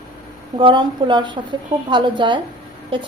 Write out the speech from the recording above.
গরম পোলাওর সাথে খুব ভালো যায়।